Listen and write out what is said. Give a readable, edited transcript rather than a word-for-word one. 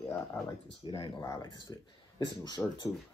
Yeah, I like this fit. I ain't gonna lie, I like this fit. This is a new shirt too.